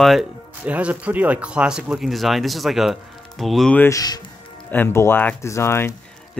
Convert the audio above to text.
But it has a pretty like classic looking design. This is like a bluish and black design.